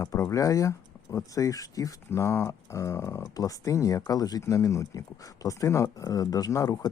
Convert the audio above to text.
Направляє оцей штифт на пластині, яка лежить на минутнику. Пластина должна рухатися.